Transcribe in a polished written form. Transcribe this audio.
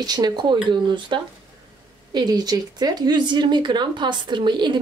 İçine koyduğunuzda eriyecektir. 120 gram pastırmayı elim.